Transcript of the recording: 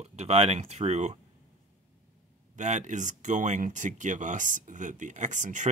Dividing through, that is going to give us that the